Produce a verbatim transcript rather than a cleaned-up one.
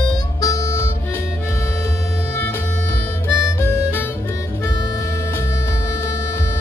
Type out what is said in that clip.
(no speech)